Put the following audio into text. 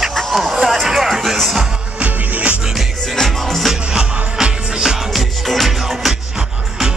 Du bist Hammer, wie du dich bewegst in deinem Outfit, Hammer, einzigartig, unglaublich, Hammer.